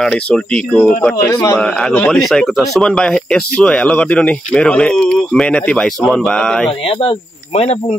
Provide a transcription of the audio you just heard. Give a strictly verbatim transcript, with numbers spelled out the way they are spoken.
सोल्टीको कटेजमा आगो बलिसकेको छ। सुमन भाइ, यसो हेलो गरिदिनु नि, मेरो मेहनती भाइ सुमन भाइ। यहाँ त महिना पुग्नु।